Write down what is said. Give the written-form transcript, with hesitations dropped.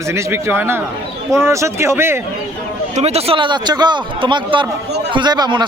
জিনিস বিক্রি হয় না। 1500 কি হবে? তুমি তো চলে যাচ্ছ গো, তোমাকে তো আর খুঁজে পাবো না।